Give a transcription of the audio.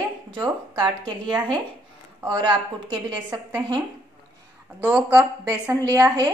जो काट के लिया है और आप कूट के भी ले सकते हैं। 2 कप बेसन लिया है।